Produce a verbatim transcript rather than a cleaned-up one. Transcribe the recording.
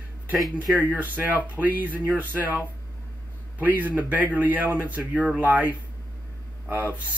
Taking care of yourself, pleasing yourself, pleasing the beggarly elements of your life, of